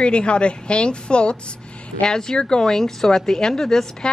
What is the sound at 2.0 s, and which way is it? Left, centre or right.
A woman's voice, left.